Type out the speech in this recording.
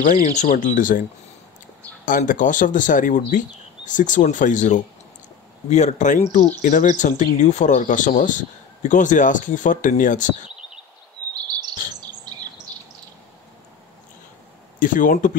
Divine instrumental design, and the cost of the saree would be 6150. We are trying to innovate something new for our customers because they are asking for 10 yards. If you want to